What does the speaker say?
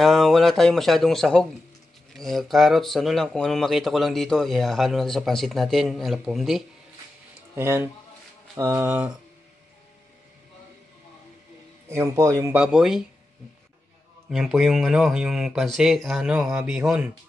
Wala tayong masyadong sahog. Carrots, ano lang, kung anong makita ko lang dito, ihalo natin sa pansit natin, ala pomdi. Ayan. Yun po, yung baboy. Yan po yung ano, yung pansit, ano, bihon.